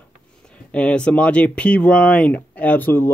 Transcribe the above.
And Samaje Perine, absolutely